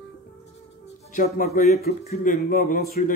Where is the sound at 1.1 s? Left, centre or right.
Left.